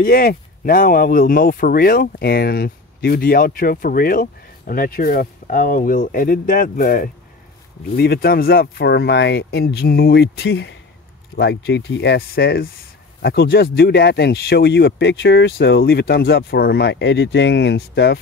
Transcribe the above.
Yeah, now I will mow for real and do the outro for real. I'm not sure of how I will edit that, but leave a thumbs up for my ingenuity, like JTS says. I could just do that and show you a picture, so leave a thumbs up for my editing.